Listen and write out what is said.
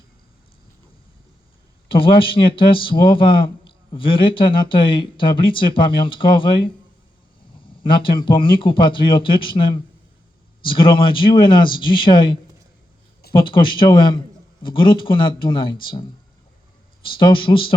To właśnie te słowa wyryte na tej tablicy pamiątkowej, na tym pomniku patriotycznym, zgromadziły nas dzisiaj pod kościołem w Gródku nad Dunajcem. W 106.